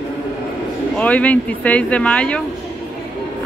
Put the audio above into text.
Hoy 26 de mayo.